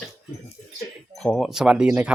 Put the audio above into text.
ขอสวัสดีนะครับ